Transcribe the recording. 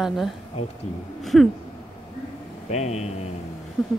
Ne? Auch die. Bam.